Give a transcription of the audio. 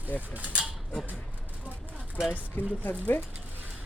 একটা। ওকে, প্রাইস কিন্তু থাকবে।